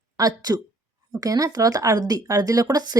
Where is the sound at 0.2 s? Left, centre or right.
Right.